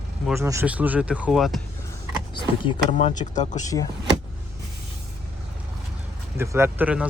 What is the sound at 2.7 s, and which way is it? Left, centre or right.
Speech, left.